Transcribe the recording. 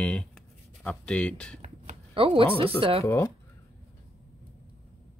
Update. Oh, what's this though? Cool.